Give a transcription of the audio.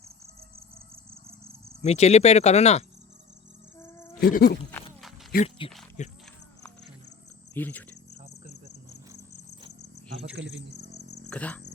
మీ చెల్లి పేరు కరుణ. ఈ నుంచి వచ్చింది. కదా.